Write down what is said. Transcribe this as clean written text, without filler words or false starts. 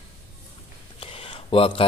Wa.